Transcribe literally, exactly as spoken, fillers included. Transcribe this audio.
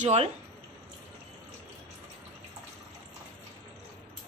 জল।